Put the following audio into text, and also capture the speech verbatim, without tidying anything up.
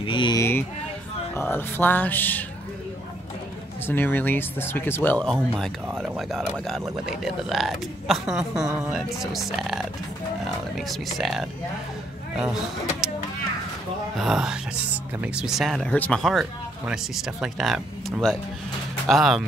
D. Uh, The Flash is a new release this week as well. Oh my god, oh my god, oh my god, look what they did to that. Oh, that's so sad. Oh, that makes me sad. Oh, oh that's, that makes me sad. It hurts my heart when I see stuff like that. But, um...